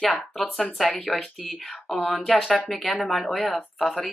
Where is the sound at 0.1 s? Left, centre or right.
Centre.